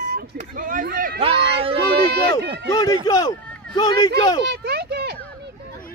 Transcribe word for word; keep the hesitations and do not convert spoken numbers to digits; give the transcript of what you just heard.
Go, Nico! Go, Nico! Go, Nico! Take it, take it.